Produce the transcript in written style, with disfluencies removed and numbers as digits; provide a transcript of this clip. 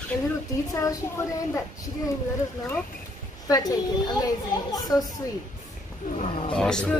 The little details she put in that she didn't even let us know. Breathtaking, amazing, it's so sweet. Awesome.